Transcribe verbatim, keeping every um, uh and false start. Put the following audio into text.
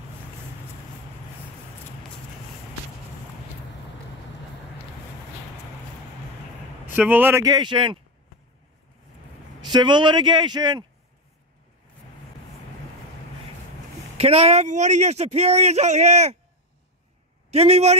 Civil litigation. Civil litigation. Can I have one of your superiors out here? Give me one.